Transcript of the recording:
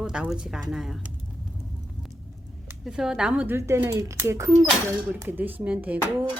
나오지가 않아요. 그래서 나무 넣을 때는 이렇게 큰 거 열고 이렇게 넣으시면 되고,